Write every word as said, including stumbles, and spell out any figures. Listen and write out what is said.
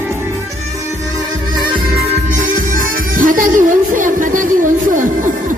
바닥이 원수야, 바닥이 원수.